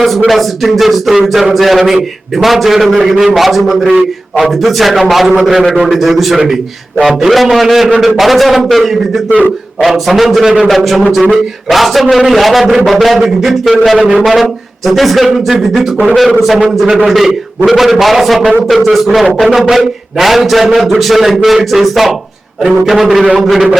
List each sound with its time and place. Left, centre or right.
0.3 s a man's voice: centre
13.9 s a man's voice: centre
14.3 s a man's voice: centre